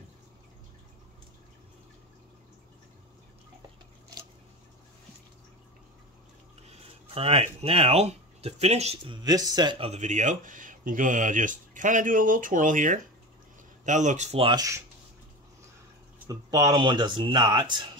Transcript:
All right, now to finish this set of the video, I'm going to just kind of do a little twirl here. That looks flush. The bottom one does not.